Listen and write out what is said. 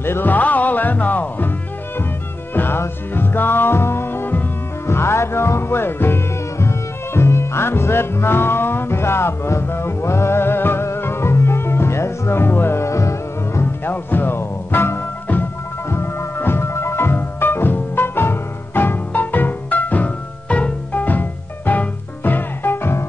Little all and all. Now she's gone, I don't worry. I'm sitting on top of the world. Yes, the world. Kelso.